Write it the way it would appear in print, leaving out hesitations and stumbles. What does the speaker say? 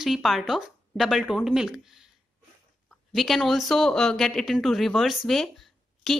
3 part of double toned milk. We can also get it into reverse way कि।